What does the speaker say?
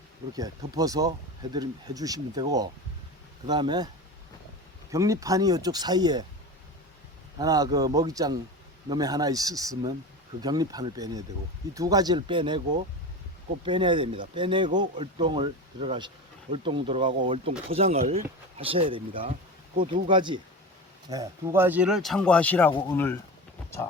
이렇게 덮어서 해주시면 되고, 그 다음에 격리판이 이쪽 사이에 하나 그 먹이장 놈에 하나 있었으면 그 격리판을 빼내야 되고, 이 두 가지를 빼내고 꼭 빼내야 됩니다. 빼내고 월동 들어가고 월동 포장을 하셔야 됩니다. 그 두 가지, 두 가지를 참고하시라고 오늘. 자.